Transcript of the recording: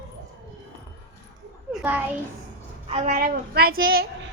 Guys, આ મારા પપ્પા છે.